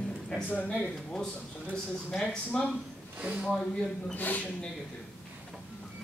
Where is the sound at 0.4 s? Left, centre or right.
Left.